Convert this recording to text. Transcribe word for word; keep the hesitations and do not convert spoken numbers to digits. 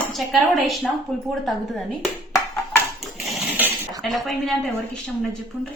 చక్కెర కూడా వేసిన, పులుపు కూడా తగ్గుతుందని. కట్టెల పొయ్యి మీద అంటే ఎవరికి ఇష్టం ఉండదు చెప్పుండ్రి.